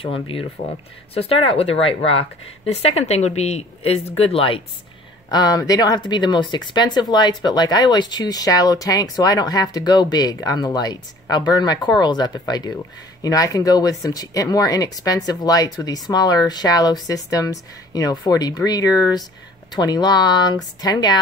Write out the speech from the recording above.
And beautiful. So start out with the right rock. The second thing would be is good lights. They don't have to be the most expensive lights, but like I always choose shallow tanks, so I don't have to go big on the lights. I'll burn my corals up if I do. You know, I can go with some more inexpensive lights with these smaller shallow systems, you know, 40 breeders, 20 longs, 10